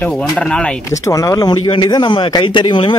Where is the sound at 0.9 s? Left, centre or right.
Left.